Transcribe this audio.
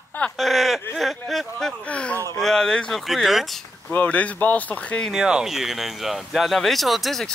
Ja, deze is wel goed, hè? Bro, deze bal is toch geniaal? Hoe kom je hier ineens aan? Ja, nou weet je wat het is? Ik